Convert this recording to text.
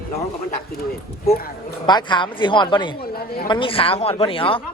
แล้วห้องก็มันดักขึ้นเลยปุ๊บ ปลาขามันสีหอดป่ะนี่ มันมีขาหอดป่ะนี่อ๋อ